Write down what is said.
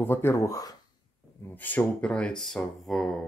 Во-первых, все упирается в